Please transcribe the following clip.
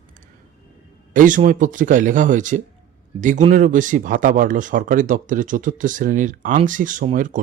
এই সময় পত্রিকায় লেখা হয়েছে, দ্বিগুণেরও বেশি ভাতা বাড়ল সরকারি দপ্তরের চতুর্থ শ্রেণীর আংশিক সময়ের।